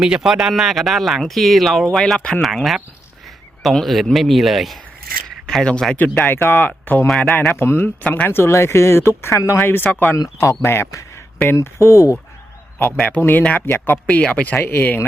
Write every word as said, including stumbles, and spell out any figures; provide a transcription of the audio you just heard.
มีเฉพาะด้านหน้ากับด้านหลังที่เราไว้รับผนังนะครับ ตรงอื่นไม่มีเลย ใครสงสัยจุดใดก็โทรมาได้นะ ผมสำคัญสุดเลยคือทุกท่านต้องให้วิศวกรออกแบบเป็นผู้ ออกแบบพวกนี้นะครับ อย่าก๊อปปี้เอาไปใช้เองนะ